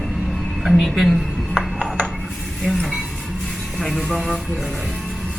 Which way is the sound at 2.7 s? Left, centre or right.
Centre.